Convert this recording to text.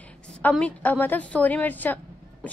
अम्मी मतलब सॉरी मिर्च।